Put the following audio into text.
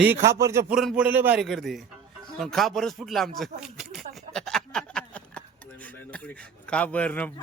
ही खापरच्या पुरणपोळी लय भारी करते, पण खापरच फुटलं आमचं. खापर न.